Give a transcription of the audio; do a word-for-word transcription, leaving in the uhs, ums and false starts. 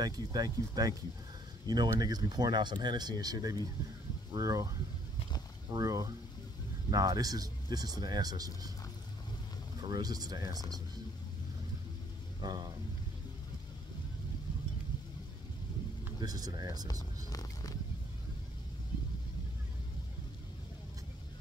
Thank you, thank you, thank you. You know when niggas be pouring out some Hennessy and shit, they be real, real. Nah, this is this is to the ancestors. For real, this is to the ancestors. Um, this is to the ancestors.